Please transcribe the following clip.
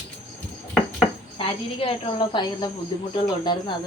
ശാരീരികമായിട്ടുള്ള ഭയങ്കര ബുദ്ധിമുട്ടുകളുണ്ടായിരുന്നു. അത്.